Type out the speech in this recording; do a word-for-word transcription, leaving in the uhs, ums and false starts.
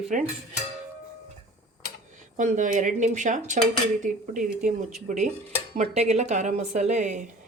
Friends, ಒಂದು ಎರಡು ನಿಮಿಷ ಚೌಟಿ ಈ ರೀತಿ ಇಟ್ಬಿಟ್ಟು ಈ ರೀತಿ ಮುಚ್ಚಿಬಿಡಿ. ಮೊಟ್ಟೆಗೆಲ್ಲ ಖಾರ ಮಸಾಲೆ.